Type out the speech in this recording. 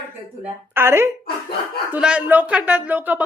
तुला. अरे, तुला लोकांना लोक.